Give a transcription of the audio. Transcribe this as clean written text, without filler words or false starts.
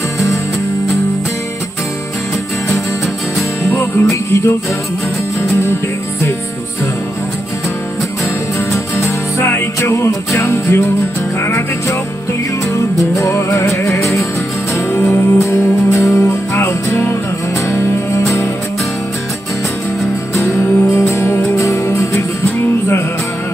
僕力道山、伝説のスター、最強のチャンピオン、空手チョップというボーイ。青コーナー、 Oh, this a bruiser.